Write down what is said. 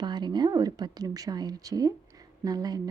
பாருங்கள், ஒரு 10 நிமிஷம் ஆயிடுச்சு. நல்லா எண்ணெய்.